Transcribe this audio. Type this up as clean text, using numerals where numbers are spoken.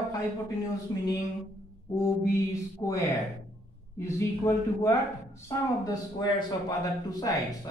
Of hypotenuse meaning OB square is equal to what? Sum of the squares of other two sides.